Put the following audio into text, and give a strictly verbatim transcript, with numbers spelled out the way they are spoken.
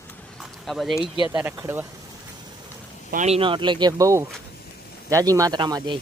આ બધા આવી ગયા હતા રખડવા. પાણીનો એટલે કે બહુ જાજી માત્રામાં જાય.